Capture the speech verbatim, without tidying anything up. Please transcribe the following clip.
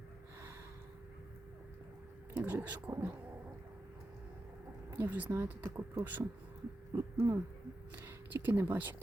Як же їх шкода. Я вже, знаєте, таку прошу. Ну, тільки не бачити.